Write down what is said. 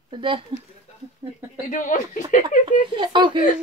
You don't want to do this. Okay.